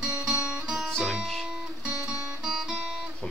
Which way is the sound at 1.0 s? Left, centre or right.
Centre.